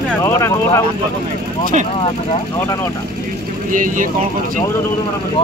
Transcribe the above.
9ଟା 9ଟା 9ଟା 9ଟା। ଇଏ କ'ଣ କରୁଛି? 14 14।